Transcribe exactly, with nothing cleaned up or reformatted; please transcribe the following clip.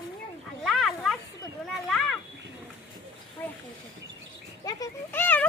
আল্লাহ আল্লাহ কিছু করবো না আল্লাহ। এ।